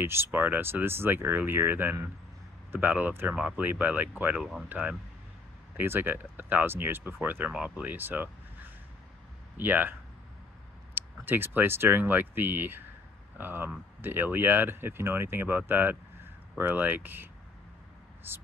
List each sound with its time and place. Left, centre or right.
0.0 s speech: right
4.4 s speech: centre
4.6 s speech: right
11.0 s speech: right